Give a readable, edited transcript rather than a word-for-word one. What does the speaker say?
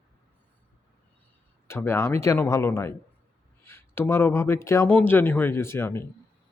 তবে আমি কেন ভালো নাই? তোমার অভাবে কেমন জানি হয়ে গেছি আমি।